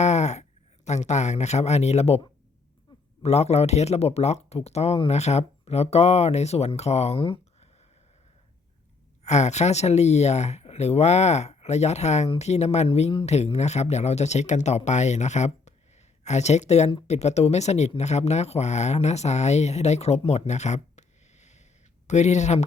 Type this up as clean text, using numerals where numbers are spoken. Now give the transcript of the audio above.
ต่างๆนะครับ อันนี้ระบบ ล็อกเรา test ระบบล็อกถูกต้องนะครับ แล้วก็ในส่วนของ ค่าเฉลี่ยหรือว่าระยะทางที่น้ำมันวิ่งถึงนะครับ เดี๋ยวเราจะเช็คกันต่อไปนะครับ เช็คเตือนปิดประตูไม่สนิทนะครับ หน้าขวาหน้าซ้ายให้ได้ครบหมดนะครับ เพื่อที่จะทำ